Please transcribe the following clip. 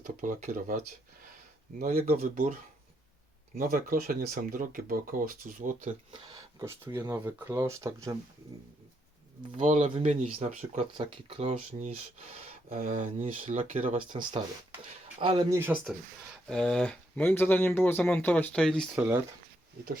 To polakierować. No jego wybór. Nowe klosze nie są drogie, bo około 100 zł kosztuje nowy klosz, także wolę wymienić na przykład taki klosz niż lakierować ten stary. Ale mniejsza z tym. Moim zadaniem było zamontować tutaj listwę LED i to.